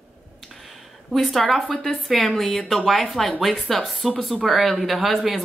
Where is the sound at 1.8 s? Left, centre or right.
Centre.